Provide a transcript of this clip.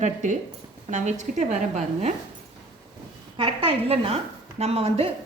கட்டு நான் வச்சுக்கிட்டே வரேன் பாருங்கள். கரெக்டாக இல்லைன்னா நம்ம வந்து